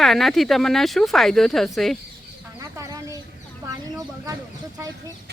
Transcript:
આનાથી તમને શું ફાયદો થશે? આના કારણે પાણીનો બગાડ ઓછો થાય છે.